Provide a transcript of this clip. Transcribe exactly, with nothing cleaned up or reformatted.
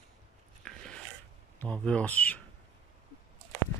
No wyostrz.